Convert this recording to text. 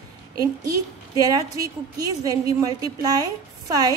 In each there are 3 cookies. When we multiply 5